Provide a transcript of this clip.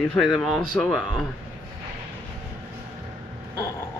You play them all so well. Oh.